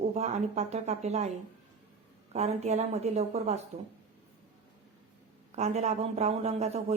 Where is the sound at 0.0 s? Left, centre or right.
Right.